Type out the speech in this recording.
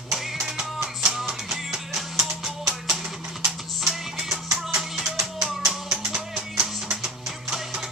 Waiting on some beautiful boy to save you from your old ways. You play for.